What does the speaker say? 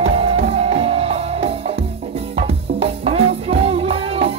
Let's go, Will.